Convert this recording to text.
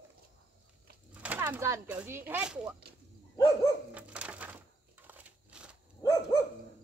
Làm dần kiểu gì hết cụ ạ.